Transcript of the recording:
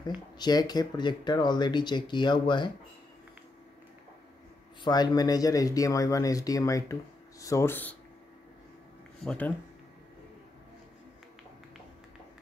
पे चेक है, projector already check किया हुआ है। File manager, HDMI 1, HDMI 2, source button.